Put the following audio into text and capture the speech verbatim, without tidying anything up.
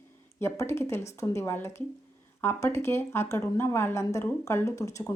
ఎప్పటికి తెలుస్తుంది వాళ్ళకి? అప్పటికే అక్కడున్న వాళ్ళందరూ కళ్ళు తుడుచుకుంటున్నారు.